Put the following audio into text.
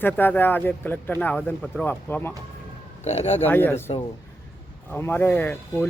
થતાં ત્યાં આજે કલેક્ટરને આવેદનપત્રો આપવામાં કયા કયા ગામના રસ્તાઓ? અમારે.